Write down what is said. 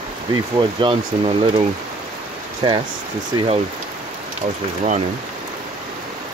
V4 Johnson a little test to see how she's running.